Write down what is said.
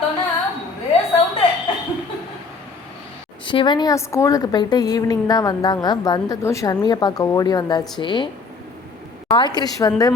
ஒரே சவுண்டு. சிவனியா ஸ்கூலுக்கு போயிட்டு ஈவினிங் தான் வந்தாங்க. வந்ததும் ஷன்வியை பார்க்க ஓடி வந்தாச்சு. சாய் கிரிஷ் வந்து.